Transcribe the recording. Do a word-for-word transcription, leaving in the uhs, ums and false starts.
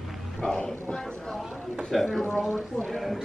College, et cetera. They were all equivalent.